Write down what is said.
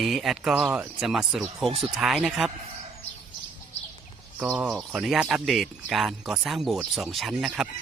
นี้แอดก็จะมาสรุปโค้งสุดท้ายนะครับ ก็ขออนุญาตอัปเดตการก่อสร้างโบสถ์2ชั้นนะครับ